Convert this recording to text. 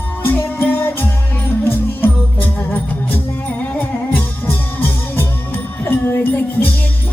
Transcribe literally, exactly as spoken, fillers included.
ปราณีเมื่อมีโอกาสแลกใจ เคยจะคิด